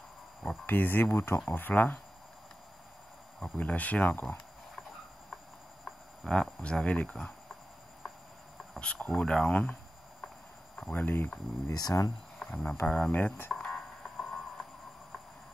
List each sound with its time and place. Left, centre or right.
0.7 s speech: left
3.3 s speech: centre
5.9 s speech: centre
8.7 s speech: centre
10.8 s speech: left
11.7 s speech: left
12.4 s cricket: centre
12.8 s speech: centre
13.1 s speech: left
13.5 s guitar: centre